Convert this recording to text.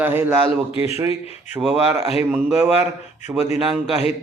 आहे लाल व केशरी. शुभवार आहे मंगळवार. शुभ दिनांक आहे.